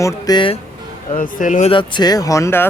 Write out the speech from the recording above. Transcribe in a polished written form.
মুহূর্তে সেল হয়ে যাচ্ছে হন্ডা।